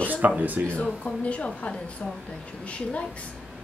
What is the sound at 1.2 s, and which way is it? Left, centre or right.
A woman's voice, left.